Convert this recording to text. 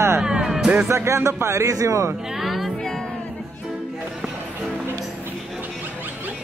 Les está quedando padrísimo. Gracias.